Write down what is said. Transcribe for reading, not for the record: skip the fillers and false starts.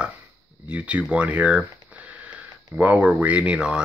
YouTube one here. While we're waiting on